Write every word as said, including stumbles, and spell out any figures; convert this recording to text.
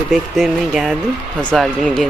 Bebeklerine geldim. Pazar günü.